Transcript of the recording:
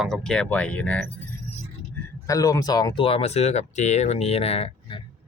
กับแกบ่อยอยู่นะ พัดลมสองตัวมาซื้อกับเจ๊คนนี้นะฮะ